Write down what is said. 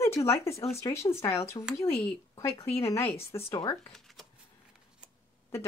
I do like this illustration style. It's really quite clean and nice. The stork, the